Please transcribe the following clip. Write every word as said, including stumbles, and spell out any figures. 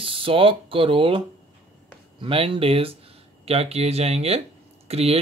सौ crore man days क्या किए जाएंगे, क्रिएट।